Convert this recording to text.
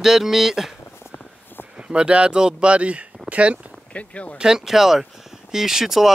Did meet my dad's old buddy, Kent Keller. Kent Keller. He shoots a lot.